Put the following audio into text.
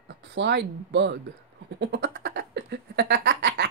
Applied bug.